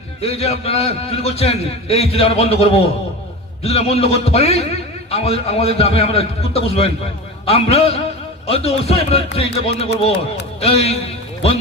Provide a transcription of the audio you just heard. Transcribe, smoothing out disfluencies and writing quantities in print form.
এই যে আপনারা চুরি করছেন, এই চুরি আমরা বন্ধ করবো। যদি না বন্ধ করতে পারি, আমাদের আমাদের গ্রামে আমরা কুত্তা পুষবেন, আমরা হয়তো অবশ্যই আমরা সেইটা বন্ধ করবো। এই।